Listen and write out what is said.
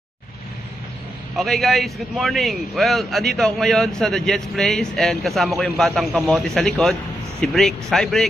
Okay guys, good morning. Well, andito ako ngayon sa The Jets Place and kasama ko yung batang kamote sa likod, si Bricks. Hi Bricks!